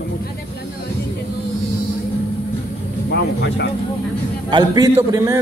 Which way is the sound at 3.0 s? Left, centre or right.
Left.